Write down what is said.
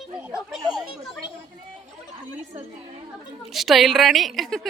Style Rani.